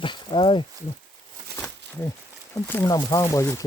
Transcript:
아이, 네, 산뽕나무 상황 봐 이렇게.